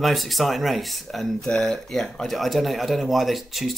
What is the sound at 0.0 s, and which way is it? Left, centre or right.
Speech, centre.